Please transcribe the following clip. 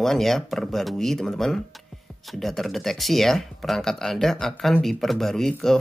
Ya, perbarui teman-teman. Sudah terdeteksi ya, perangkat Anda akan diperbarui ke